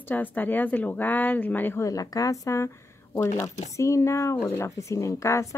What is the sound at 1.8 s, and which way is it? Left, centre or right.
Speech, left.